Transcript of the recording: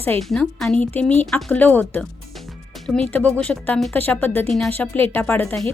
साईडनं आणि इथे मी आखलं होतं. तुम्ही इथं बघू शकता मी कशा पद्धतीने अशा प्लेटा पाडत आहे.